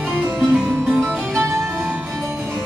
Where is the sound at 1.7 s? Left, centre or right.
Right.